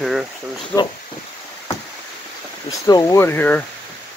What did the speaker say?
Here, so there's still wood here.